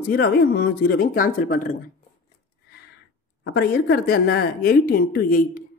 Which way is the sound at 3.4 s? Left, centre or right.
Left.